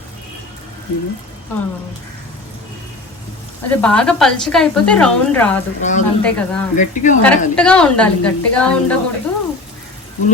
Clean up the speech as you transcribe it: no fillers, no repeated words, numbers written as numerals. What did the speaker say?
అది బాగా పల్చగా అయిపోతే రౌండ్ రాదు, అంతే కదా? గట్టిగా ఉండాలి. కరెక్ట్ గా ఉండాలి, గట్టిగా ఉండకూడదు.